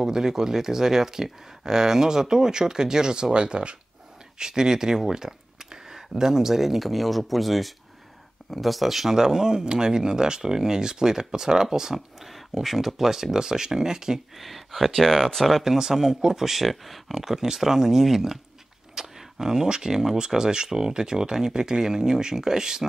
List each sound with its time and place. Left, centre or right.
0.0 s speech: centre
14.3 s speech: centre
15.6 s speech: centre